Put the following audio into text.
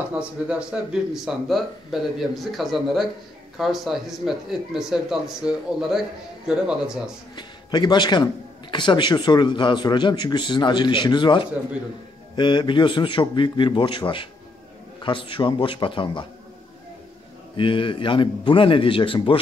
Nasip ederse 1 Nisan'da belediyemizi kazanarak Kars'a hizmet etme sevdalısı olarak görev alacağız. Peki başkanım, kısa bir şey soru daha soracağım çünkü sizin acil işiniz var. Lütfen buyurun. Biliyorsunuz çok büyük bir borç var. Kars şu an borç batağında. Yani buna ne diyeceksin? Borç